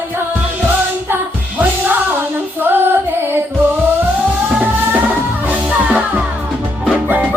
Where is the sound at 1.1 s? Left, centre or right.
Right.